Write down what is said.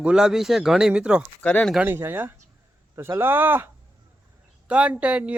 ગુલાબી છે ઘણી મિત્રો, કરેણ ઘણી છે અહીંયા. તો ચલો કન્ટિન્યુ.